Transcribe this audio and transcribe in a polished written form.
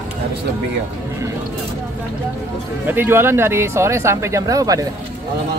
Harus lebih ya. Berarti jualan dari sore sampai jam berapa Pak De? Kalau